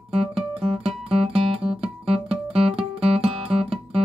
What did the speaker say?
(no speech)